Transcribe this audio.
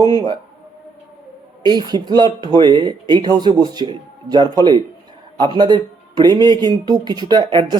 এই fifth Lord হয়ে 8 হাউসে বসছে, যার ফলে আপনাদের প্রেমে কিন্তু কিছুটা অ্যাডজাস্ট।